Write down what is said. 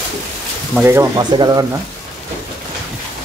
මගේ එක මම පස්සේ ගලවන්න.